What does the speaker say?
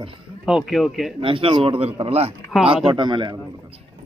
Okay okay. National ಓಟದಿರ್ತಾರಲ್ಲ, ಆ ಕೋಟ ಮೇಲೆ ಎಳ್ದು ಬಿಡ್ತಾರೆ.